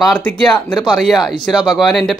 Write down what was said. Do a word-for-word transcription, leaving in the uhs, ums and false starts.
പ്രാർത്ഥിക്കുക, എന്നിട്ട് പറയുക, ഈശ്വര ഭഗവാൻ എന്റെ.